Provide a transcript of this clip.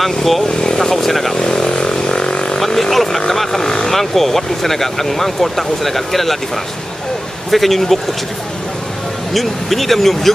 Manko Taxawu Sénégal. Man mi olof nag damaa xam Mankoo Wattu Senegaal ak Manko Taxawu Sénégal, quelle est la différence? Bu fekkee ñun ñu bokk objectif, ñun bi ñuy dem ñoom.